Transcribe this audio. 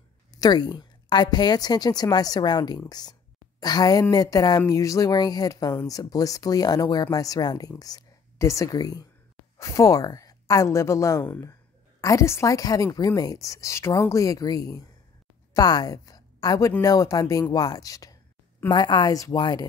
3. I pay attention to my surroundings. I admit that I'm usually wearing headphones, blissfully unaware of my surroundings. Disagree. 4. I live alone. I dislike having roommates. Strongly agree. 5. I would know if I'm being watched. My eyes widen.